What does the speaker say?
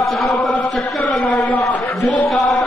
चारों तरफ चक्कर लगाएगा, वो कार।